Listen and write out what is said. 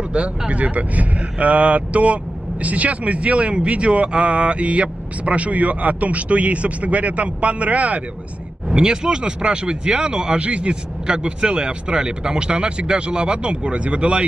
Да, где-то, то сейчас мы сделаем видео, и я спрошу ее о том, что ей, собственно говоря, там понравилось. Мне сложно спрашивать Диану о жизни как бы в целой Австралии, потому что она всегда жила в одном городе, в Аделаиде.